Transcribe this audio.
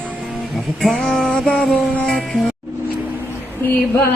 Iba.